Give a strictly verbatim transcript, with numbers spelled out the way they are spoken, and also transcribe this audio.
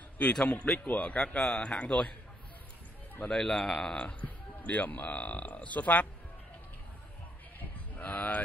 Tùy theo mục đích của các hãng thôi. Và đây là điểm xuất phát. Đây.